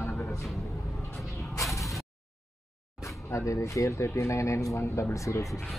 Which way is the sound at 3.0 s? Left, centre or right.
Left.